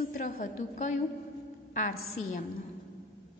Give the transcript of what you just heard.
સૂત્ર હતું કયું? આરસીએમનું.